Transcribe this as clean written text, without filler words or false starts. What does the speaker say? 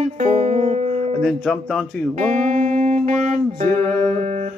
4, and then jump down to 1, 1, 0.